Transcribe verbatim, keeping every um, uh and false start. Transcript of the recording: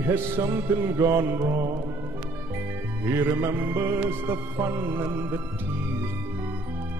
Has something gone wrong? He remembers the fun and the tears.